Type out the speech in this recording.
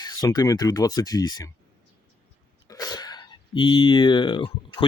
Сантиметрів 28. І